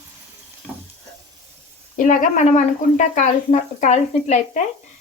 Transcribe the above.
ఇలాగ మనం అనుకుంటా కాల్సినట్లయితే.